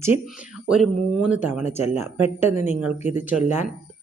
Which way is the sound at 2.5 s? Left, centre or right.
Left.